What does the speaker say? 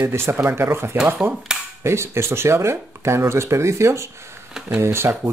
De esta palanca roja hacia abajo, ¿veis? Esto se abre, caen los desperdicios,